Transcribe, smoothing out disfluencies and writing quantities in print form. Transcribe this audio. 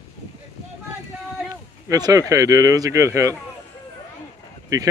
It's okay, dude. It was a good hit. You can't.